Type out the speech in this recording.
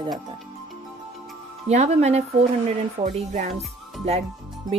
जाता है। यहाँ पे मैंने 440 grams black.